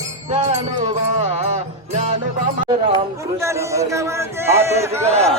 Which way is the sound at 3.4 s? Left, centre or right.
Centre.